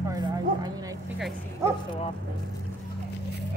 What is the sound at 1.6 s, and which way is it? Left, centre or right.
Speech, centre.